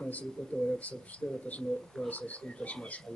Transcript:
することを約束して、私のご挨拶といたします。